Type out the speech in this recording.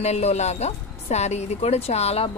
Yellow లాగా శారీ. ఇది కూడా చాలా.